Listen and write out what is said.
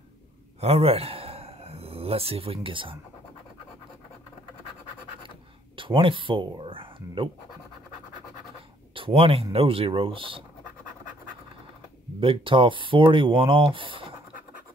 All right, let's see if we can get some. 24, nope. 20, no zeros. Big tall 40, one off.